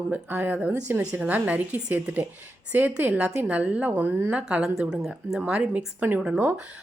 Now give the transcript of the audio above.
அதை வந்து சின்ன சின்னதாக நறுக்கி சேர்த்துட்டேன். சேர்த்து எல்லாத்தையும் நல்லா ஒன்றா கலந்து விடுங்க. இந்த மாதிரி மிக்ஸ் பண்ணி விடணும்.